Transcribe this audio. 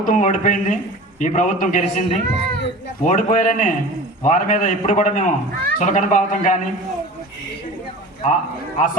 ప్రభుత్వం ఓడిపోయింది, ఈ ప్రభుత్వం గెలిచింది. ఓడిపోయారని వారి మీద ఎప్పుడు కూడా మేము చులకన భావతం కానీ.